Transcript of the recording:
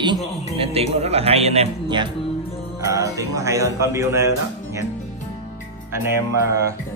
Nên tiếng nó rất là hay anh em nha. Tiếng nó hay hơn con Pioneer đó nha anh em.